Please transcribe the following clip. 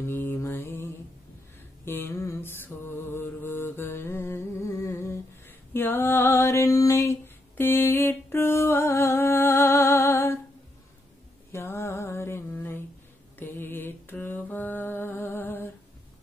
தனிமை என் சோர்வுகள், யார் என்னை தேற்றுவார்? யார் என்னை தேற்றுவார்?